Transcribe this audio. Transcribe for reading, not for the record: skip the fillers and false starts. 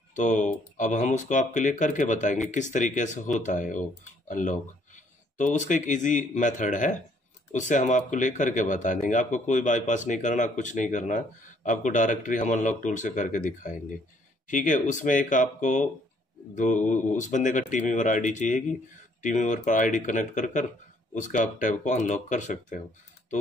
तो अब हम उसको आपके लिए करके बताएंगे किस तरीके से होता है वो अनलॉक। तो उसका एक इजी मेथड है, उससे हम आपको ले करके बता देंगे। आपको कोई बाईपास नहीं करना, कुछ नहीं करना, आपको डायरेक्टली हम अनलॉक टूल से करके दिखाएंगे, ठीक है। उसमें एक आपको दो उस बंदे का team viewer ID चाहिएगी, team viewer पर आईडी कनेक्ट कर कर उसका आप टैब को अनलॉक कर सकते हो। तो।